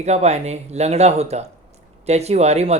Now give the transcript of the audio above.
एका पायाने लंगडा होता. त्याची वारी.